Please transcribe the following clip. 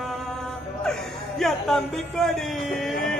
என் தம்பி கொடி.